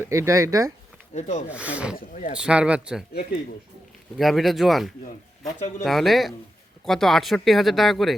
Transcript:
এটা এটা এটাও ষাঁড় বাচ্চা। একই বয়স। গাভীটা জোয়ান। বাচ্চাগুলো। তাহলে কত, 68,000 টাকা করে?